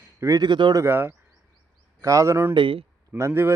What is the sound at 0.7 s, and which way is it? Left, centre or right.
Speech, right.